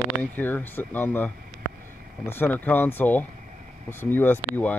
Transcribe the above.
Link here sitting on the center console with some USB wires.